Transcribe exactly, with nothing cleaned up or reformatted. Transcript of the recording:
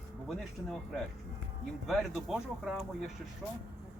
Бо вони ще не охрещені. Їм двері до Божого храму є ще що?